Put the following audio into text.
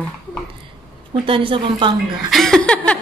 Punta niyo sa Pampanga.